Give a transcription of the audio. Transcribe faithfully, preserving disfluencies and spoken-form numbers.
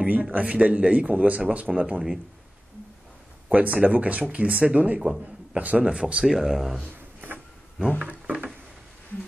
Lui, un fidèle laïque, on doit savoir ce qu'on attend de lui. Quoi, c'est la vocation qu'il s'est donnée, quoi. Personne n'a forcé à... Non ?